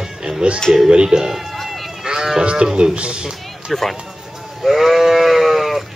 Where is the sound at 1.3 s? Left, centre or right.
Centre.